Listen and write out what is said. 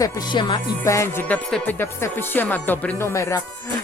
Siema i będzie dubstepy, dubstepy, siema, dobry numer rap.